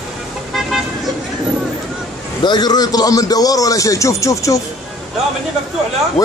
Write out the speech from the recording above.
لا يقدرون يطلعون من دوار ولا شيء. شوف شوف شوف. لا مني مفتوح. لا.